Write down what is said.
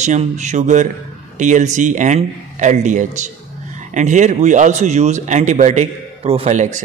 Sugar, TLC and LDH. And here we also use antibiotic prophylaxis.